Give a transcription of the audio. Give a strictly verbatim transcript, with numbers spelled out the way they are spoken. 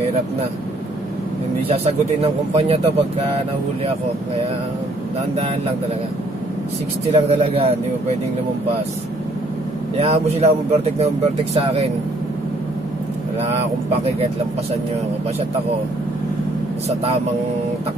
Hirap na. Hindi sasagutin ng kumpanya to pagka nahuli ako. Kaya dahan-dahan lang talaga. sixty lang talaga, hindi mo pwedeng lumampas. Hayaan mo sila overtake na overtake sa akin. Wala akong pake kahit lampasan nyo ako. Basta't ako sa tamang takbo.